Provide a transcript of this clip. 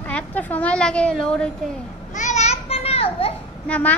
এত সময় লাগে লোড হইতে। না মা।